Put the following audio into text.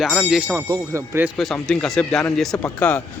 ధ్యానం చేసినాం అనుకో, ఒక ప్లేస్ పోయి సంథింగ్ కాసేపు ధ్యానం చేస్తే పక్కా.